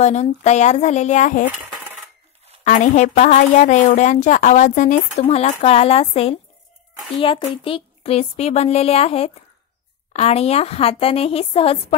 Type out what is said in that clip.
बनून तयार झालेले आहेत. आणि हे पहा, या रेवड्यांच्या आवाजानेच तुम्हाला कळालं असेल की या किती क्रिस्पी बनलेले आहेत आणि या हातानेही सहजपणे.